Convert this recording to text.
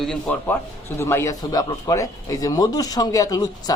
দুই দিন পর পর শুধু মাইয়ার ছবি আপলোড করে। এই যে মধুর সঙ্গে এক লুচ্চা।